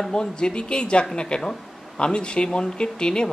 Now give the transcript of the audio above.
মন যেদিকেই যাক না কেন, আমি সেই মনকে টেনে।